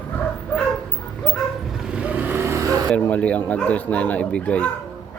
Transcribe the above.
Sir, mali ang address na naibigay.